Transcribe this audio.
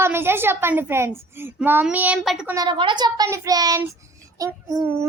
Comment చేసి చెప్పండి friends. మా మమ్మీ ఏం పట్టుకున్నారో కూడా చెప్పండి ఫ్రెండ్స్.